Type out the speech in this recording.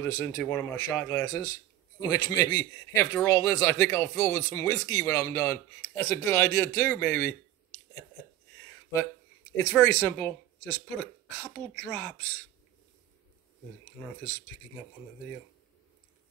This into one of my shot glasses, which maybe after all this, I think I'll fill with some whiskey when I'm done. That's a good idea too, maybe. But it's very simple. Just put a couple drops. I don't know if this is picking up on the video.